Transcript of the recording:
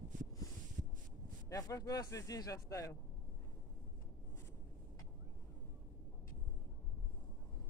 Я в прошлый раз здесь же оставил.